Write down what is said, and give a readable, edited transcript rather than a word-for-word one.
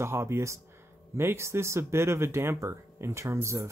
A hobbyist makes this a bit of a damper in terms of.